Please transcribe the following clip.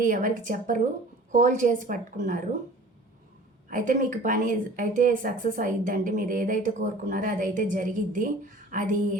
ఎవరికి చెప్పరు, హోల్డ్ చేసి పట్టుకున్నారు. అయితే మీకు పని అయితే సక్సెస్ అయ్యిద్దండి. మీరు ఏదైతే కోరుకున్నారో అదైతే జరిగిద్ది. అది.